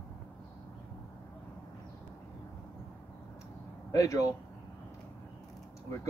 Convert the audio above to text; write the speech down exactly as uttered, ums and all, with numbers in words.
Hey Joel. We're